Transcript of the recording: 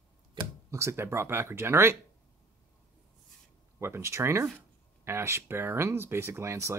Yep. Looks like they brought back Regenerate. Weapons Trainer. Ash Barrens. Basic Land.